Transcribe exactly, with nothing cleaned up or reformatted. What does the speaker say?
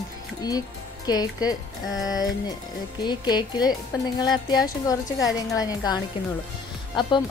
ഈ കേക്ക് ഈ കേക്കിൽ ഇപ്പം നിങ്ങളെ അത്യാവശ്യം കുറച്ച് കാര്യങ്ങളാണ് ഞാൻ കാണിക്കുന്നുള്ളൂ. അപ്പം.